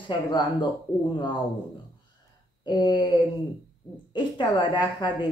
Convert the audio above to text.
Observando uno a uno. Esta baraja de